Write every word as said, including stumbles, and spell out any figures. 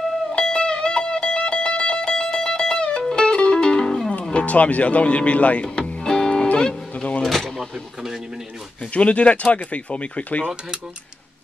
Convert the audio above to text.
What time is it? I don't want you to be late. I don't. I don't want to. I've got my people coming any minute anyway. Do you want to do that tiger feet for me quickly? Oh, okay, go on.